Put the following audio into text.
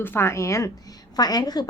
Far ant Far ant ก็คือ